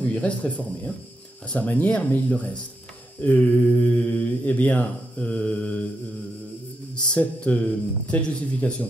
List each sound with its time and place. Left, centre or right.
0.1 s mantra: left
7.0 s mantra: left